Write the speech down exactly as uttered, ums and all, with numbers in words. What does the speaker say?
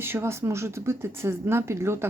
Що вас можуть збити, це на підльотах.